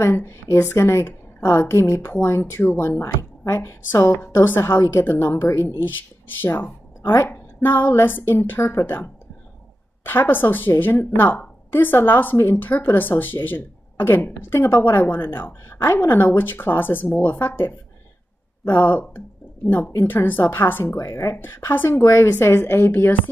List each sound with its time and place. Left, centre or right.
0.2 s a woman's voice: left
20.9 s a woman's voice: left